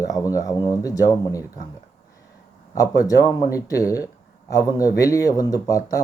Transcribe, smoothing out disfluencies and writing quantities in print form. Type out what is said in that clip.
அவங்க வந்து ஜெபம் பண்ணியிருக்காங்க. அப்போ ஜெபம் பண்ணிவிட்டு அவங்க வெளியே வந்து பார்த்தா.